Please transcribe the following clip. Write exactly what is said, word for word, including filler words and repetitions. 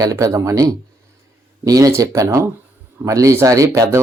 కలిపేద్దామని నేనే చెప్పాను. మళ్ళీ ఈసారి పెద్ద.